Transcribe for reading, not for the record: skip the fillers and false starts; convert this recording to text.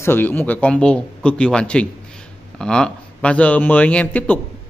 Sở hữu một cái combo cực kỳ hoàn chỉnh. Đó. Và giờ mời anh em tiếp tục.